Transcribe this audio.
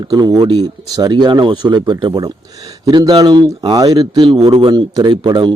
ஓடி சரியான வசூலை பெற்ற படம். இருந்தாலும் ஆயிரத்தில் ஒருவன் திரைப்படம்.